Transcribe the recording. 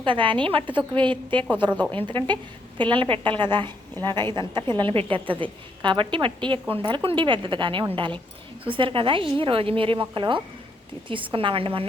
కదా అని మట్టి తక్కువ వేస్తే కుదరదు, ఎందుకంటే పిల్లల్ని పెట్టాలి కదా. ఇలాగ ఇదంతా పిల్లల్ని పెట్టేస్తుంది కాబట్టి మట్టి ఎక్కువ ఉండాలి, కుండీ పెద్దదిగానే ఉండాలి. చూసారు కదా, ఈ రోజ్మేరీ మొక్కలు తీసుకున్నామండి మొన్న.